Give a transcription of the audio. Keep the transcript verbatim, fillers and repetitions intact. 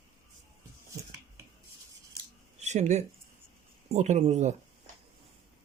Şimdi motorumuzda.